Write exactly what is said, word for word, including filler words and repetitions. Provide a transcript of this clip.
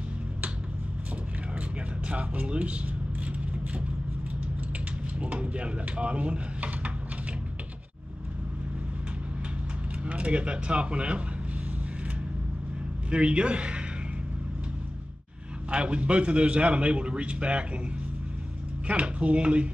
All right, we got that top one loose. We'll move down to that bottom one. All right, I got that top one out. There you go. All right, with both of those out, I'm able to reach back and kind of pull on the